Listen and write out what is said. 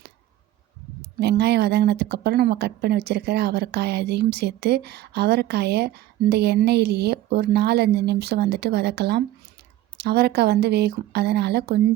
வெங்காயம் வதங்கினதுக்கப்புறம் நம்ம கட் பண்ணி வச்சுருக்கிற அவரைக்காய் அதையும் சேர்த்து அவரைக்காயை இந்த எண்ணெயிலேயே ஒரு 4-5 நிமிஷம் வந்துட்டு வதக்கலாம். அவரைக்காய் வந்து வேகும், அதனால் கொஞ்சம்.